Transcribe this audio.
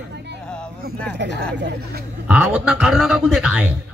ආවොත් නම් කඩන කකුල් දෙක ආයේ.